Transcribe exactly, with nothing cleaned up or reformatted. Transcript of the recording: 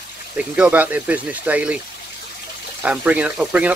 They can go about their business daily and bringing up, bringing up.